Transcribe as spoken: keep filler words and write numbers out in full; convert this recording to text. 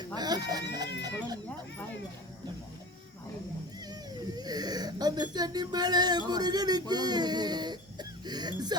அந்த சென்னிமலை முருகனுக்கு.